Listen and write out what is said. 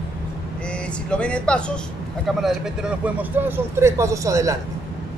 Si lo ven en pasos, la cámara de repente no lo puede mostrar, son tres pasos adelante.